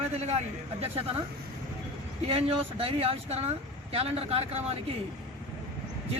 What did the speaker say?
గారి అధ్యక్షతన TNGOs dairy ఆవిష్కరణ క్యాలెండర్ కార్యక్రమానికి.